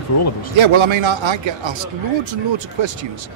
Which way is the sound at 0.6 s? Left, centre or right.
Right.